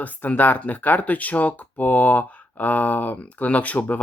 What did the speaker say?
Стандартних карточок по "Клинок, що вбиває".